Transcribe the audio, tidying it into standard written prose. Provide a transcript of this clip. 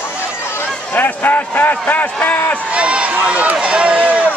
Pass, pass, pass, pass, pass!